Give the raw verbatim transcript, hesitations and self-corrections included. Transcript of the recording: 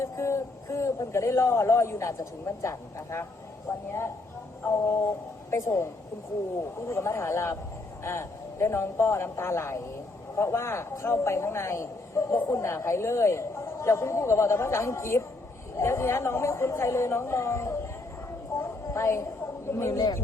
คือคือเพิ่นก็ได้ล่อล่ออยู่น่าจะถึงวันจันทร์นะคะ วันเนี้ยเอาไปส่งคุณครูคุณครูกับมาถารับอ่าแล้วน้องก็น้ำตาไหล เพราะว่าเข้าไปข้างในบ่คุ้นหน้าใครเลยแล้วคุณครูก็บอกแต่ภาษาอังกฤษ แล้วทีนี้น้องไม่คุ้นใครเลยน้องมอง ไป มือแรก